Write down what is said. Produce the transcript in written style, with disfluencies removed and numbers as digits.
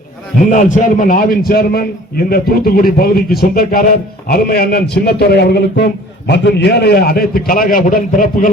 முன்னாள் chairman, Aavin chairman, இந்த தூத்துக்குடி பகுதிக்கு சொந்தக்காரர் அருமை அண்ணன் சின்னத்துறை அவர்களுக்கும் மற்றும் ஏழைய அனைத்து கழக உடன் பிறப்புகள்.